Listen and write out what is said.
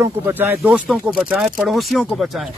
को बचाएं, दोस्तों को बचाएं, पड़ोसियों को बचाएं।